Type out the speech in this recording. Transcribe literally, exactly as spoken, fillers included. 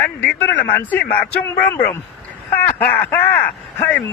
Andito na naman si Machong Brum Brum. Ha ha ha! Ay.